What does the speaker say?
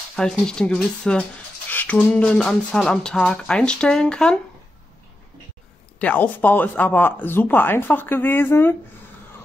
Halt nicht eine gewisse Stundenanzahl am Tag einstellen kann. Der Aufbau ist aber super einfach gewesen.